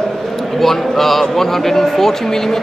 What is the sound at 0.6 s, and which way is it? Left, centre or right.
Speech, centre.